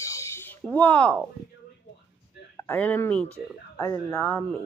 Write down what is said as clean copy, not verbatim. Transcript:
Whoa! I didn't mean to. I did not mean.